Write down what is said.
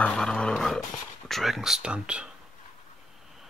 Warte, warte, warte. Dragon Stunt.